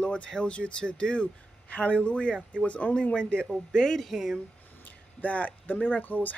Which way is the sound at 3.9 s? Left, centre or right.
Centre.